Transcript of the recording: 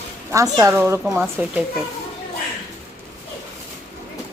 আছে আরো ওরকম আছে ওই টাইপের।